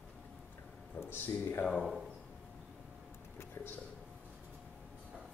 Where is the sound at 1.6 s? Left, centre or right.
Centre.